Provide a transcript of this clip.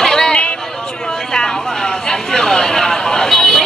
Nem chua rán.